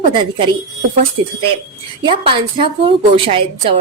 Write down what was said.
पदाधिकारी उपस्थित होते. या पांझरापोळ गोशाळेत जवळ.